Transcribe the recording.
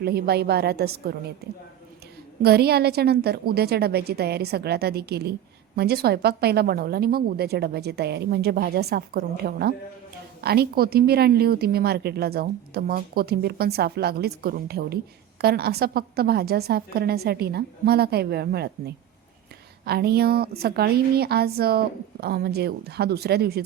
ही बाई 12 तास करून येते. घरी आल्याच्यानंतर उद्याच्या डब्याची तयारी सगळ्यात आधी केली. म्हणजे स्वयंपाक पहिला बनवला आणि मग उद्याच्या डब्याची तयारी, म्हणजे भाज्या साफ करून ठेवणं. आणि कोथिंबीर आणली होती मी मार्केटला जाऊन, तर मग कोथिंबीर पण साफ लागलीच करून ठेवली, कारण असं फक्त भाज्या साफ करण्यासाठी ना मला काही वेळ मिळत नाही. आणि सकाळी मी आज म्हणजे हा दुसऱ्या दिवशी.